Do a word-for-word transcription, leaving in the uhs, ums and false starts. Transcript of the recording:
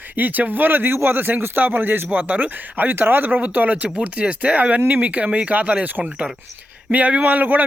ఈ చివరిలో దిగిపోతే శంకుస్థాపనలు చేసిపోతారు. అవి తర్వాత ప్రభుత్వాలు వచ్చి పూర్తి చేస్తే అవన్నీ మీ మీ ఖాతాలు వేసుకుంటుంటారు. మీ అభిమానులు కూడా.